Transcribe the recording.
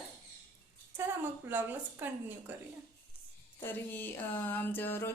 चला मग ब्लॉगलाच कंटिन्यू करूया. तर ही आमचं रोज.